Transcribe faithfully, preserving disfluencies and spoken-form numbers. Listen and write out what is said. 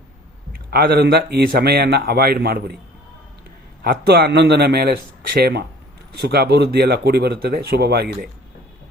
ಆದ್ದರಿಂದ ಈ ಸಮಯವನ್ನು ಅವಾಯ್ಡ್ ಮಾಡಿಬಿಡಿ. ಹತ್ತು ಹನ್ನೊಂದರ ಮೇಲೆ ಕ್ಷೇಮ, ಸುಖ, ಅಭಿವೃದ್ಧಿ ಎಲ್ಲ ಕೂಡಿ ಬರುತ್ತದೆ, ಶುಭವಾಗಿದೆ.